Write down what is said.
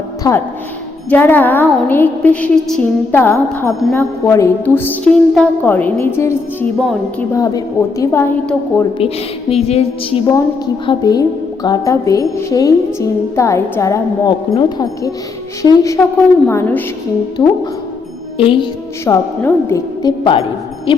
অর্থাৎ যারা অনেক বেশি চিন্তা ভাবনা করে, দুশ্চিন্তা করে, নিজের জীবন কিভাবে অতিবাহিত করবে, নিজের জীবন কিভাবে কাটাবে, সেই চিন্তায় যারা মগ্ন থাকে, সেই সকল মানুষ কিন্তু এই স্বপ্ন দেখতে পারে।